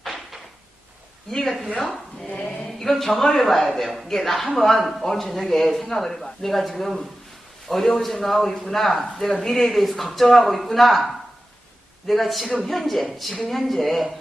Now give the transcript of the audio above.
이해가 돼요? 네. 이건 경험해 봐야 돼요. 이게 나 한번 오늘 저녁에 생각을 해봐. 내가 지금 어려운 생각하고 있구나. 내가 미래에 대해서 걱정하고 있구나. 내가 지금 현재.